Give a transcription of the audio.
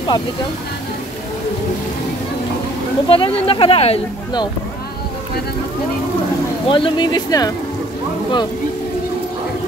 Public lang. Kumpara nung nakaraan, no? Parang mas malinis. Mukhang luminis na. Oh.